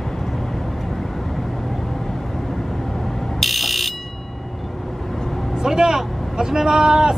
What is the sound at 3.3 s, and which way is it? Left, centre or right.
Fire alarm, centre.